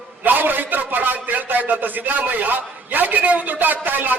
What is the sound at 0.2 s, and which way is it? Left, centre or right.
A man's voice, right.